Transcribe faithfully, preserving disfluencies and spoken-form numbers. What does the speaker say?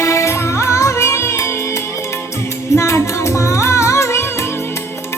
മാവിൽ നാട്ടുമാവിൽ.